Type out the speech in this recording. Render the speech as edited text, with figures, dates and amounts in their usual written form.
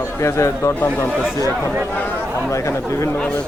পেঁয়াজের দরদাম জানতেছি। এখন আমরা এখানে বিভিন্নভাবে।